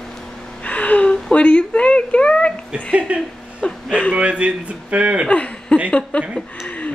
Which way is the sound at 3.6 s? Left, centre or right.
Left.